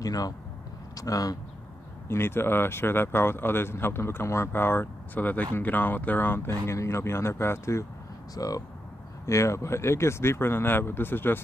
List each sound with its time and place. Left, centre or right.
0.0 s speech: left
2.0 s speech: left
8.4 s speech: left